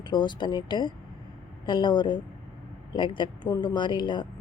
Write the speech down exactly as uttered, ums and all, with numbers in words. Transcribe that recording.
Close பண்ணிவிட்டு நல்லா ஒரு லைக் that பூண்டு மாதிரி இல்லை.